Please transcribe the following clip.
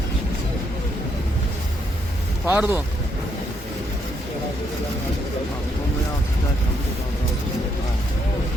Pardon. Konvoyu azıcık daha kaldık, o da azaldı.